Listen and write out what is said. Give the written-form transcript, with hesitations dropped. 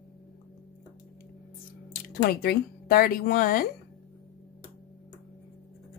23, 31.